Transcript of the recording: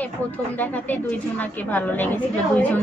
প্রথম দেখাতে দুইজনাকে ভালো লেগেছিল, দুইজন।